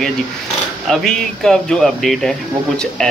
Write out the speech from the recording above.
जी। अभी का जो अपडेट है वो कुछ।